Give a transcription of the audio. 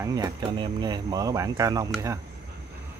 Bản nhạc cho anh em nghe, mở bản Canon đi ha.